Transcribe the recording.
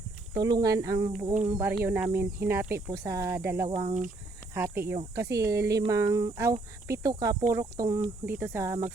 Tulungan ang buong baryo namin. Hinati po sa dalawang hati yung kasi limang, aw, pito ka purok tong dito sa.